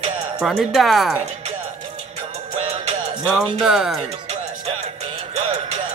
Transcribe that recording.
Run it up. Round us.